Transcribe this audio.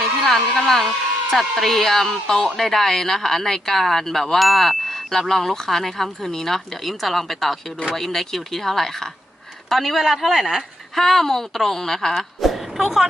ที่ร้านก็กำลังจัดเตรียมโต๊ะใด ๆนะคะ ในการแบบว่ารับรองลูกค้าในค่ำคืนนี้เนาะเดี๋ยวอิมจะลองไปต่อคิวดูว่าอิมได้คิวที่เท่าไหร่ค่ะ ตอนนี้เวลาเท่าไหร่นะ5 โมงตรงนะคะ ทุกคน